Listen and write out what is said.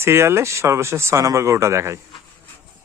সিরিয়ালে সর্বশেষ 6 নম্বর গরুটা দেখাই।